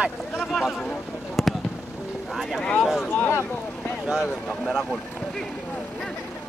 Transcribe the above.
4-1. Acum era gol.